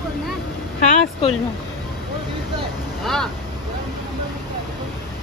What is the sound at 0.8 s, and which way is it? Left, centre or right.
Vehicle, left.